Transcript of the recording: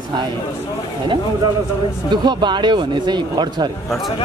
होइन, दुःख बाँड्यो भने चाहिँ घट्छ अरे।